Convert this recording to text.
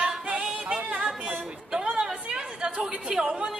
Baby love you. 너무너무 쉬우시죠? 저기 뒤에 어머니.